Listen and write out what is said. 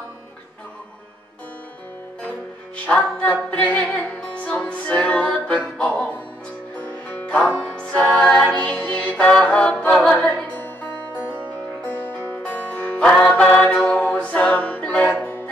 Schattenprinz und Silbermond tanzen in den Bäumen. Weben aus dem Blätter.